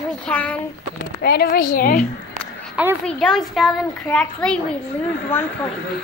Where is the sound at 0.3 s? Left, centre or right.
Centre.